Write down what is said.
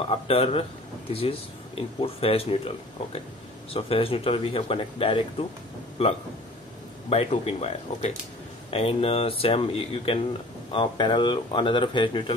After this is input phase neutral. Okay, so phase neutral we have connect direct to plug by 2-pin wire. Okay, and same you can parallel another phase neutral.